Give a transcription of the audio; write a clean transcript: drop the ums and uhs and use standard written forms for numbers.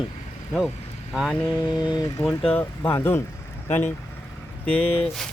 हो आणि गोंट बांधून का नाही ते.